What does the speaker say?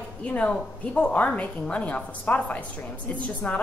You know, people are making money off of Spotify streams. It's just not